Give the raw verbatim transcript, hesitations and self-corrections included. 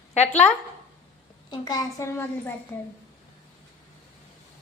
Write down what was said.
ఎట్లా? ఇంకా అసలు మొదలు పెడతాడు.